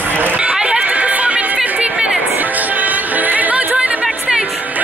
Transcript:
I have to perform in 15 minutes. There's no toilet backstage.